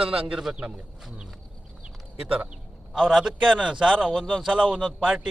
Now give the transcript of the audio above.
ಅಂದ್ರೆ ಹಂಗಿರ್ಬೇಕು ನಮಗೆ ಈ ಥರ. ಅವ್ರು ಅದಕ್ಕೆ ಸರ್ ಒಂದೊಂದು ಸಲ ಒಂದೊಂದು ಪಾರ್ಟಿ.